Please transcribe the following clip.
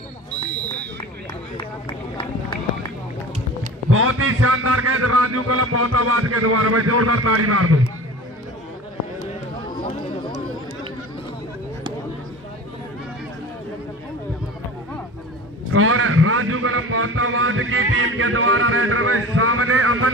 बहुत ही शानदार गेंद राजू क्लब मोहताबाद के द्वारा, भाई जोरदार ताली मार दो। और राजू क्लब मोहताबाद की टीम के द्वारा रेडर भाई सामने अमन।